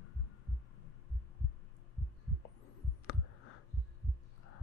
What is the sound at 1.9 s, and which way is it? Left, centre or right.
Heart sounds, left.